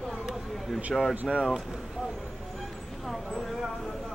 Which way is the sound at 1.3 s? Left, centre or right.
Centre.